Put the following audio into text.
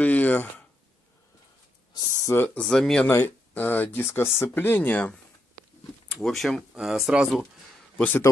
С заменой диска сцепления. В общем, сразу после того,